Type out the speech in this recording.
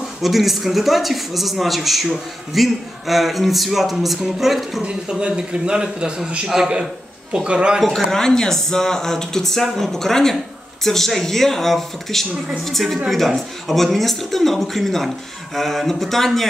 Один із кандидатів зазначив, що він ініціюватиме законопроект про Там навіть не кримінальна відповідальність, там звучить як покарання. Покарання за, тобто це, ну, покарання. Це вже є фактично це відповідальність або адміністративна, або кримінальна. На питання.